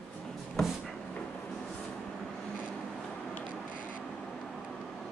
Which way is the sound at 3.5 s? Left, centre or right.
Centre.